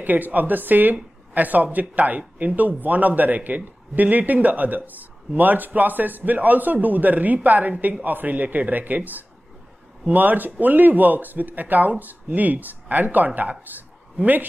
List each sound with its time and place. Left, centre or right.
0.0 s speech: right